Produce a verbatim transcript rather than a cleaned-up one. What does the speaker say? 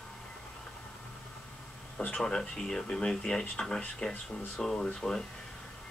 I was trying to actually uh, remove the H two S gas from the soil this way.